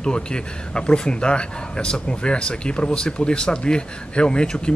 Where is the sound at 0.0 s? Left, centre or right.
Left.